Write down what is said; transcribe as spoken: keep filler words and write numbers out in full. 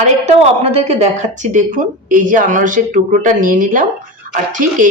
আরেকটাও আপনাদেরকে দেখাচ্ছি, দেখুন এই যে আনারসের টুকরোটা নিয়ে নিলাম, আর ঠিক এই।